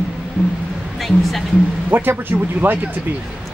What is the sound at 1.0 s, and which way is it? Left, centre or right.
Speech, centre.